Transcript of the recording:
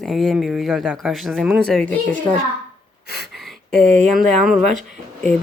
Yeni bir video daha karşınızdayım. Bugün sevgili arkadaşlar, yanımda Yağmur var.